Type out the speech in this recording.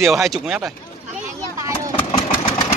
Diều 20 mét này.